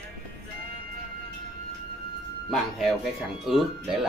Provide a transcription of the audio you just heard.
Mang theo cái khăn ướt để.